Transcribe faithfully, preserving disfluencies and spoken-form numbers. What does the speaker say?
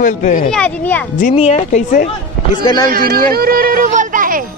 बोलते हैं? जिनिया, जिनिया। जिनिया कैसे? इसका नाम जिनिया। रू, रू, रू, रू बोलता है।